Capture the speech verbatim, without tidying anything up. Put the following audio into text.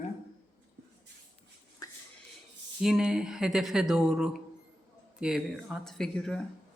Yine hedefe doğru diye bir at figürü.